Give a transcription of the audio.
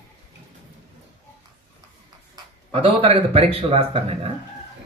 10వ తరగతి పరీక్షలు రాస్తాను నేను.